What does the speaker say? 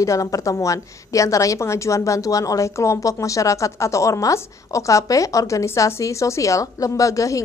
Dalam pertemuan, di antaranya pengajuan bantuan oleh kelompok masyarakat atau ormas, OKP, organisasi sosial, lembaga.